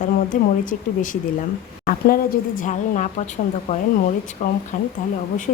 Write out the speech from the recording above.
মধ্যে মরিচ একটু বেশি দিলাম। আপনারা যদি ঝাল না পছন্দ করেন, মরিচ কম খান, তাহলে অবশ্যই।